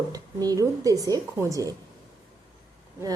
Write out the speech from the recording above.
নিরুদ্দেশের খোঁজে।